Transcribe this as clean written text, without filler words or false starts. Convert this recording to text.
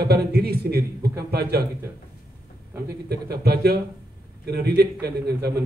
Cabaran diri sendiri, bukan pelajar kita. Macam kita kata pelajar kena relatekan dengan zaman.